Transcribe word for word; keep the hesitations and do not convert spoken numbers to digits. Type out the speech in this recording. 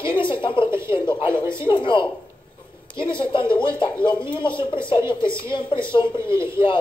¿Quiénes están protegiendo? A los vecinos no. ¿Quiénes están de vuelta? Los mismos empresarios que siempre son privilegiados.